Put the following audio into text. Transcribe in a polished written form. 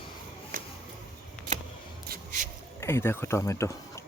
এই দেখো টমেটো।